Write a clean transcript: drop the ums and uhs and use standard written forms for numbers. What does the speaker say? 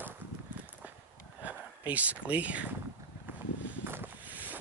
Basically.